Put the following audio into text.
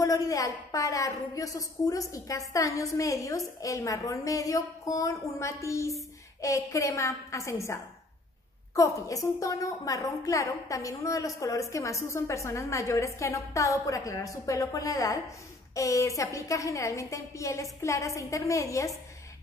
Color ideal para rubios oscuros y castaños medios, el marrón medio con un matiz crema acenizado. Coffee es un tono marrón claro, también uno de los colores que más uso en personas mayores que han optado por aclarar su pelo con la edad. Se aplica generalmente en pieles claras e intermedias.